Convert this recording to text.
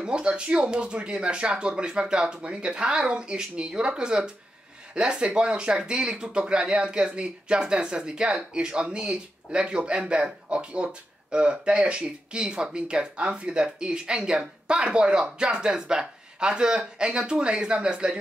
Most a Csio Mozdulj Gamer sátorban is megtaláltuk majd minket 3 és 4 óra között. Lesz egy bajnokság, délig tudtok rá jelentkezni, Just Dance-ezni kell, és a négy legjobb ember, aki ott teljesít, kihívhat minket, Anfieldet és engem párbajra Just Dance-be. Hát engem túl nehéz nem lesz legyőzni.